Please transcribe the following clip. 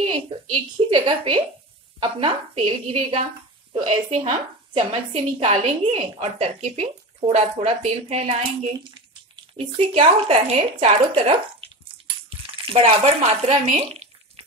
तो एक ही जगह पे अपना तेल गिरेगा। तो ऐसे हम चम्मच से निकालेंगे और तड़के पे थोड़ा थोड़ा तेल फैलाएंगे। इससे क्या होता है, चारों तरफ बराबर मात्रा में।